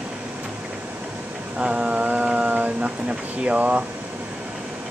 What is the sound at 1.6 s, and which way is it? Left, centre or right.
Mantra, right.